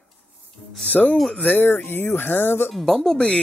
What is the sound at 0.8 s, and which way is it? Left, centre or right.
Speech, left.